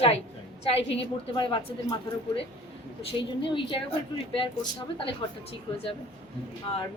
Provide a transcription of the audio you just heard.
চাই ভেঙে পড়তে পারে বাচ্চাদের মাথার উপরে, তো সেই জন্য ওই জায়গাগুলো একটু রিপেয়ার করতে হবে, তাহলে ঘরটা ঠিক হয়ে যাবে। আর।